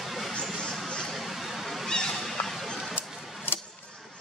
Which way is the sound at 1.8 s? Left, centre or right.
Left.